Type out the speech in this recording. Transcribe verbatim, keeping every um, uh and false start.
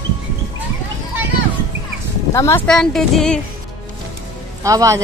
नमस्ते आंटी जी। अब आ।